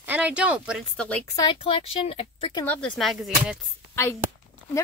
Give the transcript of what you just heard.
And I don't, but it's the Lakeside collection. I freaking love this magazine. I never